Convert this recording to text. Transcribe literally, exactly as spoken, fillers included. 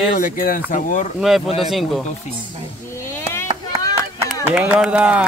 Le queda en sabor nueve punto cinco. Bien, gorda.